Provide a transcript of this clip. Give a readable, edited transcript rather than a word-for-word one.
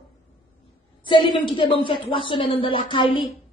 Se li menm ki te ban m fè 3 semèn anndan lakay li.